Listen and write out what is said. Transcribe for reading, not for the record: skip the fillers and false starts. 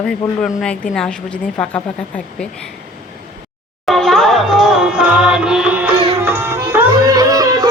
ভাই বললো অন্য একদিন আসবো, যেদিন ফাঁকা ফাঁকা থাকবে।